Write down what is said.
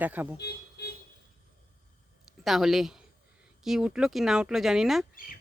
দেখাবো। তাহলে কি উঠলো কি না উঠলো জানি না।